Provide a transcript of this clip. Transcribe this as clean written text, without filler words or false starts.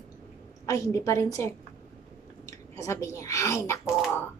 Ay, hindi pa rin, sir. Sasabihin niya, ay, nako.